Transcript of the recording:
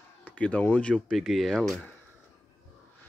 Porque da onde eu peguei ela,